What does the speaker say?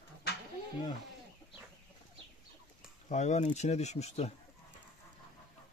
Ne? Hayvan içine düşmüştü.